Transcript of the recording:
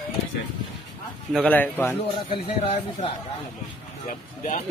No, kalay, kuan?